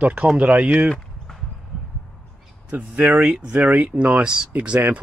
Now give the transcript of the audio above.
.com.au. It's a very, very nice example.